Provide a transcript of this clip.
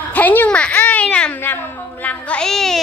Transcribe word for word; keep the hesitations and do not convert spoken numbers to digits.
Thế nhưng mà ai làm làm làm gãy.